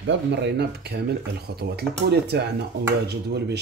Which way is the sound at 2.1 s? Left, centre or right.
Right.